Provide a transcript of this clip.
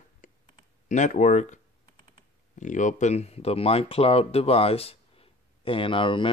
Network, and you open the MyCloud device, and I remember.